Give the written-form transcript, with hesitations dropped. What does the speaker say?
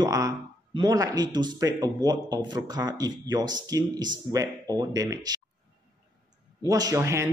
You are more likely to spread a wart or verruca if your skin is wet or damaged. Wash your hands.